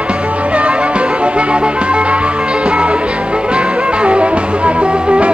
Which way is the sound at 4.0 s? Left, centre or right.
Right.